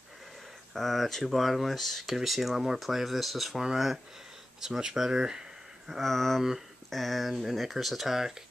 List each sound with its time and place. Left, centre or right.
0.7 s speech: centre
5.9 s speech: centre